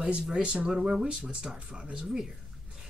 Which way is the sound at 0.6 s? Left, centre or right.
Centre.